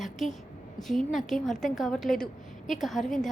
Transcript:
Lucky, ఏం నాకేం అర్థం కావట్లేదు. ఇక అరవింద్.